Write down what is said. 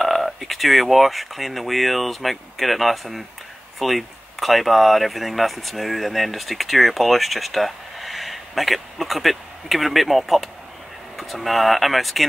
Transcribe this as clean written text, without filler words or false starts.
Exterior wash, clean the wheels, get it nice and fully clay barred, everything nice and smooth, and then just exterior polish just to make it look a bit, give it a bit more pop. Put some ammo skin.